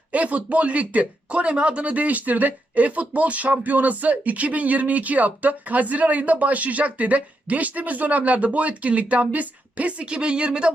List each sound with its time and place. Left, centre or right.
0.1 s speech: right